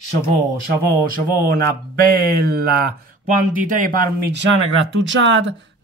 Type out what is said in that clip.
Ce vo' una bella quantità di parmigiana grattugiata.